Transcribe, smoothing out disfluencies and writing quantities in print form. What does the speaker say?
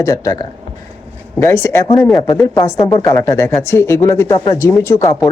টাকা। গাইস, এখন আমি আপনাদের 5 নম্বর কালারটা দেখাচ্ছি। এগুলো কিন্তু আপনার জিমিচু কাপড়।